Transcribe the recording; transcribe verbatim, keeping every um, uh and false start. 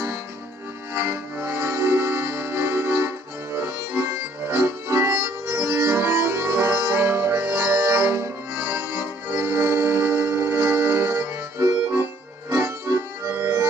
(no speech)